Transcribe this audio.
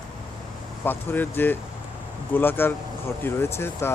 পাথরের যে গোলাকার ঘরটি রয়েছে তা।